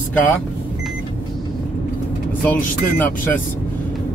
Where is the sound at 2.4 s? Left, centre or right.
Centre.